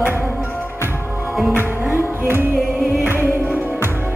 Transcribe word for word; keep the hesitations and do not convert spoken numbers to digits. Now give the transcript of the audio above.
And then I give.